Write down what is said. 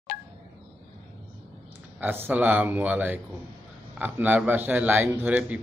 আসসালামু আলাইকুম। আপনার বাসায় লাইন ধরে।